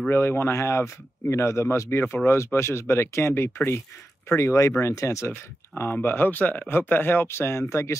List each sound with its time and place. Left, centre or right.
0.1 s speech: left
4.4 s speech: left